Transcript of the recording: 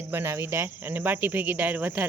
બનાવી દાળ અને બાટી ભેગી દાળ વધારે.